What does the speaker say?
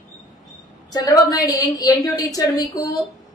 చంద్రబాబు నాయుడు ఏం డ్యూటీ ఇచ్చాడు మీకు?